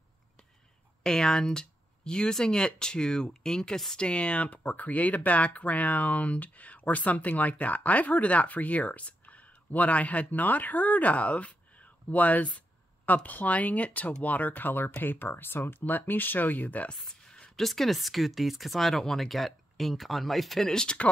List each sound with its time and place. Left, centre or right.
1.0 s speech: centre; by 16.9 s left
16.9 s a sound: centre
17.6 s speech: centre